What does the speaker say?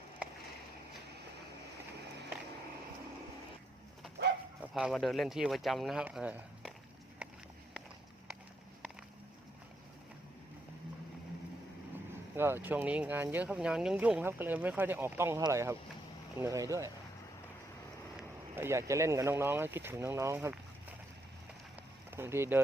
พามาเดินเล่นที่ประจำนะครับ ก็ช่วงนี้งานเยอะครับงานยุ่งๆครับก็เลยไม่ค่อยได้ออกกล้องเท่าไหร่ครับ เหนื่อยด้วย ก็อยากจะเล่นกับน้องๆครับคิดถึงน้องๆครับ บางทีเดิน